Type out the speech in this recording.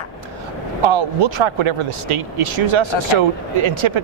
We'll track whatever the state issues us. Okay. So, and typically.